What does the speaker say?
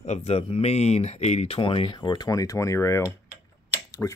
of the main 80/20 or 20/20 rail, which